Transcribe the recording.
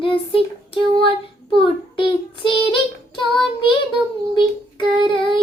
രസിക്കുവാൻ പൊട്ടിച്ചിരിക്കാൻ വിതുമ്പിക്കരയുവാൻ.